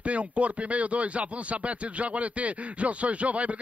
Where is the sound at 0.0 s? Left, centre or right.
Right.